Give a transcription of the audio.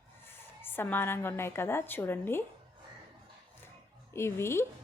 సమానంగా ఉన్నాయి కదా చూడండి. ఇవి.